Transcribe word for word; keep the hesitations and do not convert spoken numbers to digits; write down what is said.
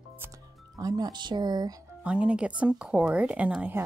I'm not sure. I'm gonna get some cord, and I have